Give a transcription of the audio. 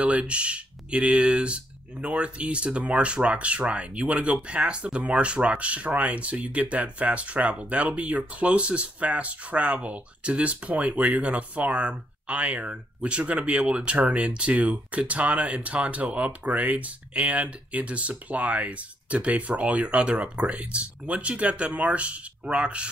Village. It is northeast of the Marshrock Shrine. You want to go past the Marshrock Shrine so you get that fast travel. That'll be your closest fast travel to this point where you're going to farm iron, which you're going to be able to turn into katana and tanto upgrades and into supplies to pay for all your other upgrades. Once you got the Marsh Rock